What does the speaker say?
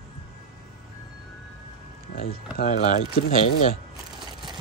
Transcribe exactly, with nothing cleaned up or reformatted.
Đây, thay lại chính hãng nha.